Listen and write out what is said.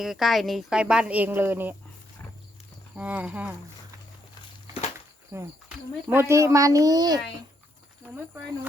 ใกล้ๆนี่ใกล้บ้านเองเลยนี่ โมติมานี่ หนูไม่ไปหนู